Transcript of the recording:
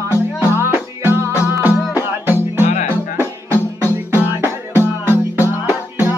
दिखा दिया। मालिक ने अपने नूर का जलवा दिखा दिया।